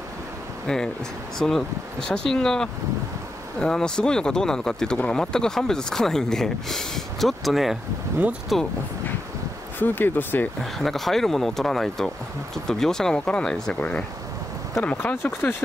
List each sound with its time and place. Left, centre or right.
1.4 s speech: centre
9.8 s speech: left
10.6 s speech: centre; by 15.5 s left